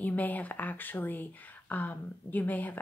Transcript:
You may have actually